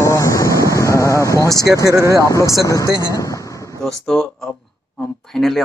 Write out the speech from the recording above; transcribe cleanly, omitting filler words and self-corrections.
पहुंच के फिर आप लोग से मिलते हैं। दोस्तों अब हम फाइनली।